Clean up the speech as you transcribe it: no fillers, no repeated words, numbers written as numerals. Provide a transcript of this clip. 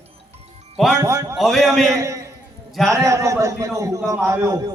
પણ હવે અમે જ્યારે એનો બદલીનો હુકમ આવ્યો.